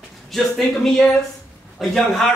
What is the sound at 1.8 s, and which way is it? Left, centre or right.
Speech, centre.